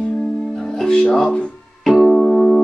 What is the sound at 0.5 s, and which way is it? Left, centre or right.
Music, centre.